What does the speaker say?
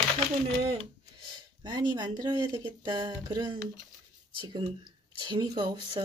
화분을 많이 만들어야 되겠다. 그런 지금 재미가 없어.